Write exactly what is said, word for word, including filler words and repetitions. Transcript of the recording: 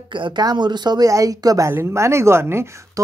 कामहरू सबै इक्विभ्यालेन्टमा नै गर्ने।